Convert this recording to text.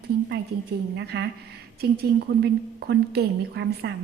ทิ้งไปจริง ๆนะคะ จริง ๆ คุณเป็นคนเก่งมีความสาม